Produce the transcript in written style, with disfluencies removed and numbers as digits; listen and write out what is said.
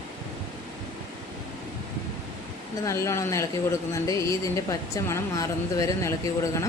ഇത് നല്ലോണം ഒന്ന് ഇളക്കി കൊടുക്കുന്നുണ്ട്. ഇതിന്റെ പച്ചമണം മാറുന്നത് വരെ ഒന്ന് ഇളക്കി കൊടുക്കണം.